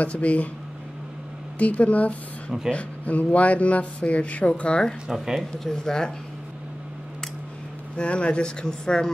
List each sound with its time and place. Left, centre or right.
0.0 s speech: left
1.6 s speech: left
5.1 s speech: centre
5.7 s speech: centre
7.9 s speech: left